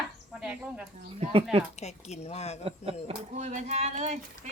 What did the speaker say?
มาแดกลงกันหอมแล้ว แค่กินมากก็คือ คุยไปทาเลย